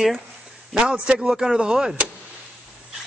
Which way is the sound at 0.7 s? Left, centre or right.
Centre.